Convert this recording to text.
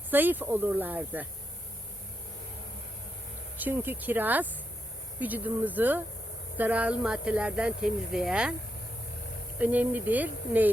Zayıf olurlardı. Çünkü kiraz vücudumuzu zararlı maddelerden temizleyen önemli bir meyve.